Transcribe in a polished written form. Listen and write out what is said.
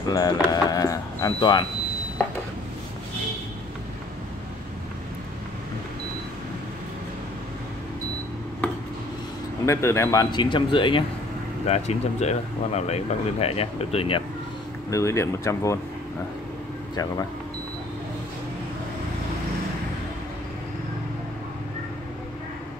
Là an toàn. Bếp từ này em bán 950 nhé, giá 950 thôi, các bác nào lấy bác liên hệ nhé. Bếp từ Nhật, lưu ý điện 100V. Chào các bác.